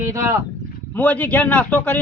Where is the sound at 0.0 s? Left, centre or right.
Right.